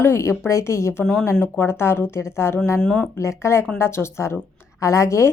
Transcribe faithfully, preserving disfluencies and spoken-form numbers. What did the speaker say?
ఎప్పుడైతే ఇవ్వనో నన్ను కొడతారు, తిడతారు, నన్ను లెక్క లేకుండా చూస్తారు. అలాగే.